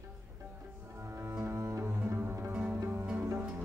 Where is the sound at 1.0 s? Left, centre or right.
Right.